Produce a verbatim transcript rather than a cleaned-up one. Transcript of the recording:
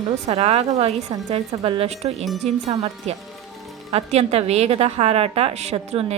ಸರಾಗವಾಗಿ ಸಂಚರಿಸಬಲ್ಲಷ್ಟು ಎಂಜಿನ್ ಸಾಮರ್ಥ್ಯ, ಅತ್ಯಂತ ವೇಗದ ಹಾರಾಟ, ಶತ್ರು.